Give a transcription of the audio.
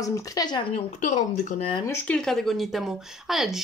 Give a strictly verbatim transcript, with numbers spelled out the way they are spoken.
Razem z kwiaciarnią, którą wykonałem już kilka tygodni temu, ale dziś.